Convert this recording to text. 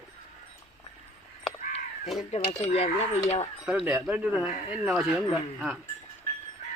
பெரட்ட வசதியாக இருந்தால் ஐயா. பெரட்டு பெரட்டு என்ன வசதி? ஆ.